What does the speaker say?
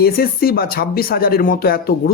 SSC বা 26,000-এর মতো এত।